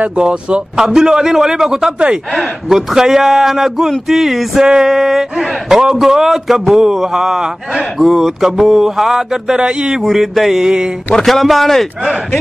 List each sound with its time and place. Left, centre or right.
0.2 s speech: right
0.8 s a sound: centre
9.6 s speech: right
10.0 s speech: centre
10.6 s speech: centre
11.2 s speech: centre